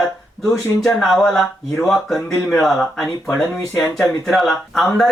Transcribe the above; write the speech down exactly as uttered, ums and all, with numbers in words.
जोशींच्या नावाला हिरवा कंदील मिळाला आणि फडणवीस यांच्या मित्राला आमदार.